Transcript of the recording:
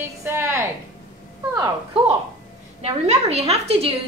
Zig-zag. Oh, cool. Now remember, you have to do